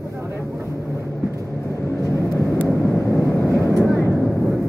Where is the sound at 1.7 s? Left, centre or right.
Left.